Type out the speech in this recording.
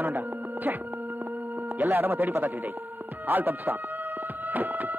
எல்லா இடமும் தேடி பார்த்தாச்சு விஜய், ஆள் தப்பிச்சிட்டான்.